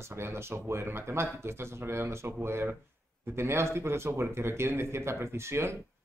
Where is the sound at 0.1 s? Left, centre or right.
Right.